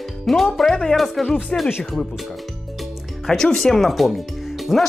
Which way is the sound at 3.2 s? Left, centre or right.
Centre.